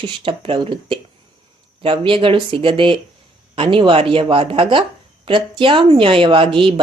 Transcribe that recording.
ವಿಶಿಷ್ಟ ಪ್ರವೃತ್ತಿ. ದ್ರವ್ಯಗಳು ಸಿಗದೆ ಅನಿವಾರ್ಯವಾದಾಗ ಪ್ರತ್ಯಾಮ್ನಾಯವಾಗಿ.